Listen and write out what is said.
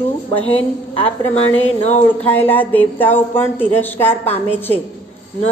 બહેન, આ પ્રમાણે ન ઓળખાયેલા દેવતાઓ પણ તિરસ્કાર પામે છે. ન.